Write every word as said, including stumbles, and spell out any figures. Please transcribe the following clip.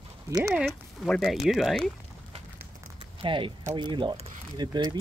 Yeah, what about you, eh? Hey, how are you lot? You the booby?